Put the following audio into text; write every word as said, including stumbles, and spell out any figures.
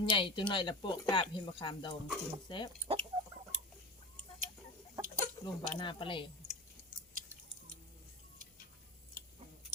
ใหญ่จังหน่อยละโปะกาบเห็นมะขามดองกินแซ่บ ลงปลาหน้าปลาเหลว